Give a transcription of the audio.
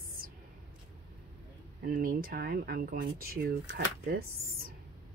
In the meantime, I'm going to cut this.